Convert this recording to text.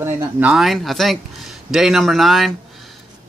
8, 9, 9, I think. Day number 9.